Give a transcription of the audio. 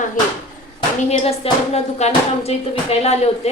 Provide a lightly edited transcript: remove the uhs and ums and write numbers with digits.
नाही. आणि हे रस्त्यावरनं दुकानात आमच्या इथं विकायला आले होते.